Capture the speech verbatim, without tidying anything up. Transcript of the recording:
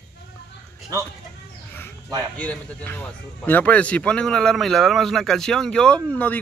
No. Vaya. Mira, pues, si ponen una alarma y la alarma es una canción, yo no digo.